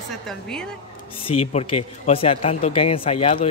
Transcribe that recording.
Se te olvide. Sí, porque, o sea, tanto que han ensayado.